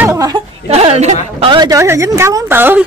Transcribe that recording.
Luôn hả? Trời ơi, trời ơi, dính cá bóng tượng.